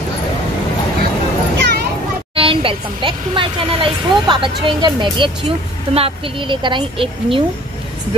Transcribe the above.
And welcome back to my channel. I hope आप अच्छे होंगे और मैं भी अच्छी हूँ। तो मैं आपके लिए लेकर आई एक न्यू।